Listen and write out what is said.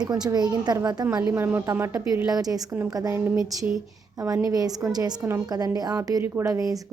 కొంచెం వేగిన తర్వాత మళ్ళీ మనము టమాటా ప్యూరీలాగా చేసుకున్నాం కదా, ఎండుమిర్చి అవన్నీ వేసుకొని చేసుకున్నాం కదండి, ఆ ప్యూరీ కూడా.